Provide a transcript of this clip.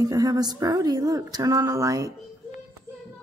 I have a sprouty. Look, turn on the light.